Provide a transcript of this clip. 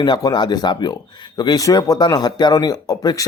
નાખવાનો આદેશ આપ્યો. જોકે ઈસુએ પોતાના હત્યારોની અપેક્ષા.